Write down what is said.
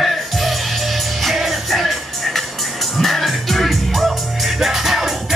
93, that's how.